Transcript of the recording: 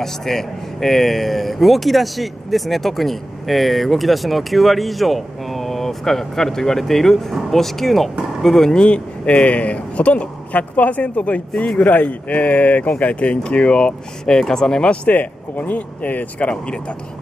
して、動き出しですね、特に、動き出しの9割以上負荷がかかると言われている母指球の部分に、ほとんど 100% と言っていいぐらい、今回研究を重ねまして、ここに力を入れたと。